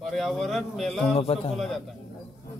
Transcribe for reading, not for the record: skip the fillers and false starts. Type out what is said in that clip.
पर्यावरण मेला उसको बोला जाता है।